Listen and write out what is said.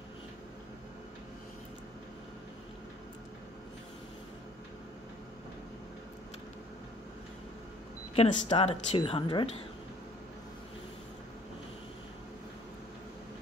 Going to start at 200.